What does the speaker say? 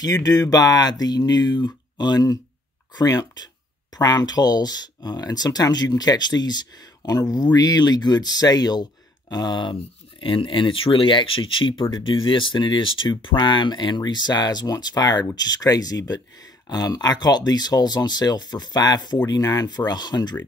If you do buy the new uncrimped primed hulls, and sometimes you can catch these on a really good sale, and it's really actually cheaper to do this than it is to prime and resize once fired, which is crazy. But I caught these hulls on sale for $5.49 for 100.